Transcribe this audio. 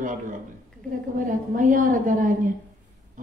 Radharani. Когда говорят «моя Радхарани».